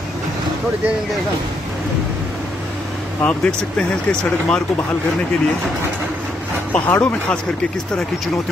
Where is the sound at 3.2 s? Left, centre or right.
Centre.